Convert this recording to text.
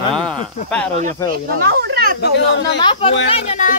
Ah. Pero bien feo. Nomás un rato, nomás por un año nada.